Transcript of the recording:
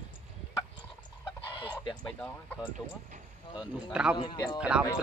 ផ្ទះ3ដងថនធុងថនធុង ត្រោបក្តោប។